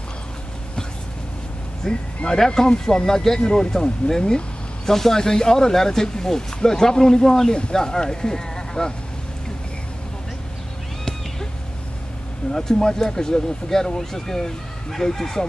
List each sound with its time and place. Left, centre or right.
1.9 s speech: centre
4.8 s speech: centre
12.5 s speech: centre